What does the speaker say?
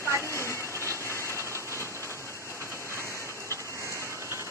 Padi.